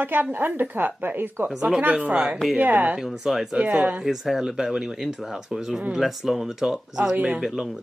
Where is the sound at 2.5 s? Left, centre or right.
Right.